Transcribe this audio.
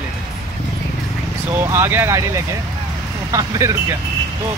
सो आ गया गाड़ी लेके, वहाँ पे रुक गया। तो।